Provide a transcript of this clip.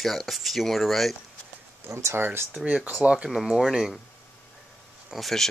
Got a few more to write. I'm tired. It's 3 o'clock in the morning. I'll finish.